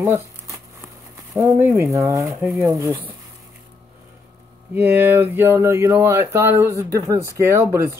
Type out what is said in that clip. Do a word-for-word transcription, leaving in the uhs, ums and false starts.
Must, well, maybe not. Maybe I'm just, yeah, you know, you know what? I thought it was a different scale, but it's